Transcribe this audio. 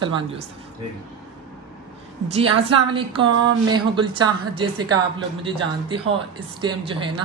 सलमान यूसुफ जी। अस्सलाम वालेकुम, मैं हूँ गुलचाह, जैसे कि आप लोग मुझे जानते हो। इस टाइम जो है ना।